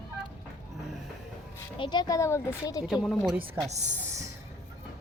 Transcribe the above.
এটার কথা বলতেছি, এটা এটা মনে হয় মরিচ গাছ।